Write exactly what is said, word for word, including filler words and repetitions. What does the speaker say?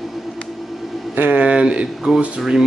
And it goes to remove.